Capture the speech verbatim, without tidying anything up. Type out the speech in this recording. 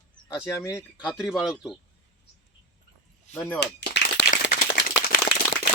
अशी आम्ही खात्री बाळगतो. धन्यवाद.